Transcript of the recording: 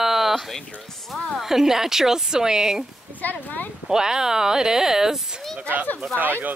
Dangerous. Wow. Natural swing. Is that a vine? Wow, it is. That's a vine?